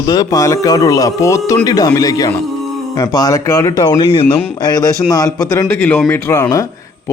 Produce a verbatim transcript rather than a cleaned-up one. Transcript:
ഇത് പാലക്കാടുള്ള പോത്തുണ്ടി ഡാമിലേക്കാണ്. പാലക്കാട് ടൗണിൽ നിന്നും ഏകദേശം നാൽപ്പത്തിരണ്ട് കിലോമീറ്ററാണ്.